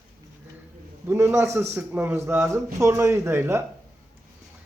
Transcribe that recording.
Bunu nasıl sıkmamız lazım? Tornavidayla.